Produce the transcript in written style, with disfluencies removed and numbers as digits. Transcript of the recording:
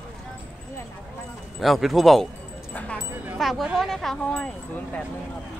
เอาเป็นผู้เบา ฝากเบอร์โทรหนะคะห้อย 081 ครับ